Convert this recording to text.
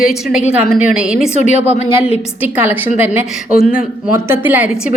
ഉപയോഗിച്ചിട്ടുണ്ടെങ്കിൽ comment ചെയ്യണേ. ഇനി studio പോകുമ്പോൾ ഞാൻ ലിപ്സ്റ്റിക് കളക്ഷൻ തന്നെ ഒന്ന് മൊത്തത്തിൽ അരിച്ച്.